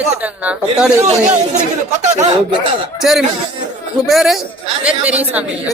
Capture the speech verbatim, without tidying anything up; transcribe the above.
பத்தாடு விற்பனை. சரி, ஓகே. சரிம்மா, உங்க பேரு? பேர் பெரியசாமி.